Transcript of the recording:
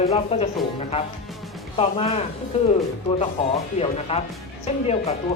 ยรอบก็จะสูงนะครับ ต่อมาก็คือตัวตะขอเกี่ยวนะครับ เช่นเดียวกับตัว